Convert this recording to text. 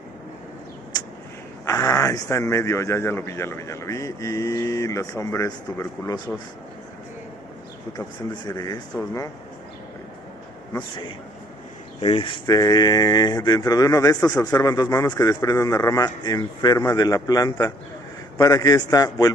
Ah, está en medio, ya lo vi, ya lo vi, ya lo vi. Y los hombres tuberculosos. Puta, pues han de ser estos, ¿no? No sé. Dentro de uno de estos se observan dos manos que desprenden una rama enferma de la planta para que ésta vuelva.